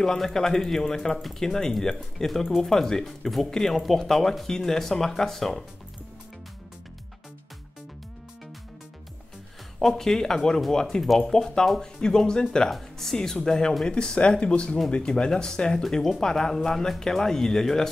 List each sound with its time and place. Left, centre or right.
0.0 s speech: centre
3.7 s speech: centre
9.8 s speech: centre
12.7 s speech: centre
15.8 s speech: centre